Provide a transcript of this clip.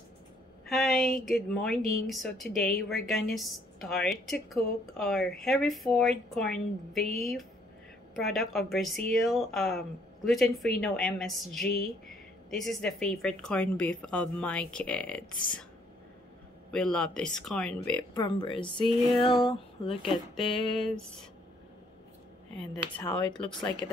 Hi, good morning. So today we're gonna start to cook our Hereford corned beef, product of Brazil, gluten-free, no MSG. This is the favorite corned beef of my kids. We love this corned beef from Brazil. Look at this. And that's how it looks like.